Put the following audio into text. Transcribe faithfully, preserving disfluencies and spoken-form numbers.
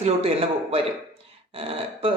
തന്നെ വരും. ഇപ്പോൾ.